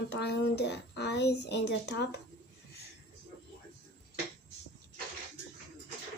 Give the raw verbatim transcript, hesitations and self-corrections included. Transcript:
Compound eyes in the top.